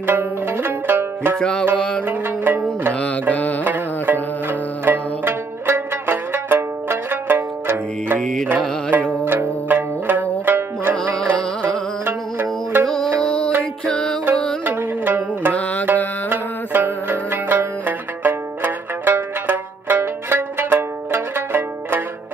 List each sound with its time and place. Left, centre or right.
0.0 s zither: right
1.4 s music: centre
2.0 s zither: right
2.9 s music: left
3.6 s music: right
8.2 s music: centre
9.2 s music: right
11.0 s music: centre
12.0 s music: right
12.8 s music: centre
14.6 s music: right
15.5 s music: left
16.3 s music: right